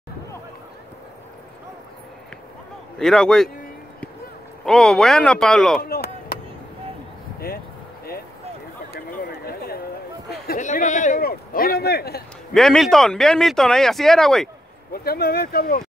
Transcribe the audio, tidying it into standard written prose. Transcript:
Mira, güey. Oh, buena, Pablo. Para que no lo regañe, ¿verdad? Mírame, cabrón, mírame. Bien, Milton, ahí, así era, güey. Volteame a ver, cabrón.